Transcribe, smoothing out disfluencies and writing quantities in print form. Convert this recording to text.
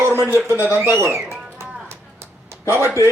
Government చెప్పింది అదంతా కూడా. కాబట్టి.